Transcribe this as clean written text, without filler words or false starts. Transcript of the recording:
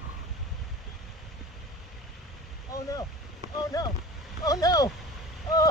Oh no, oh no, oh no! Oh.